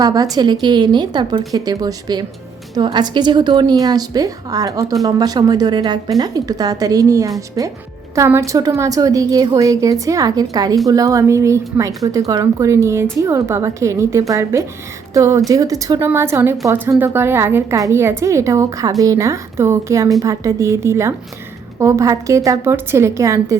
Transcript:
বাবা ছেলেকে এনে তারপর খেতে বসবে। তো আজকে যেহেতু ও নিয়ে আসবে, আর অত লম্বা সময় ধরে রাখবে না, একটু তাড়াতাড়ি নিয়ে আসবে। তো আমার ছোটো মাছও ওদিকে হয়ে গেছে। আগের কারিগুলোও আমি মাইক্রোতে গরম করে নিয়েছি, ওর বাবা খেয়ে নিতে পারবে। তো যেহেতু ছোটো মাছ অনেক পছন্দ করে, আগের কারি আছে, এটাও খাবে না, তো ওকে আমি ভাতটা দিয়ে দিলাম। ও ভাত খেয়ে তারপর ছেলেকে আনতে।